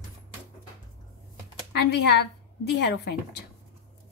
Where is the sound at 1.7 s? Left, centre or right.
Left.